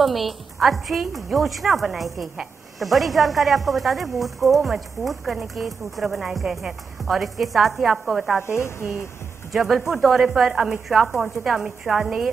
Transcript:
में अच्छी योजना बनाई गई है। तो बड़ी जानकारी आपको बता दें, बूथ को मजबूत करने के सूत्र बनाए गए हैं। और इसके साथ ही आपको बताते हैं कि जबलपुर दौरे पर अमित शाह पहुंचे थे। अमित शाह ने